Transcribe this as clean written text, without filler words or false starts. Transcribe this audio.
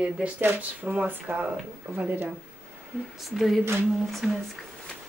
Deștept și frumos ca Valerian. Să dă Domnul, mulțumesc.